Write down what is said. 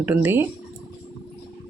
ఉంటుంది.